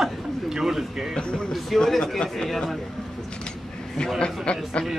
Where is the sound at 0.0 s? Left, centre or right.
Centre.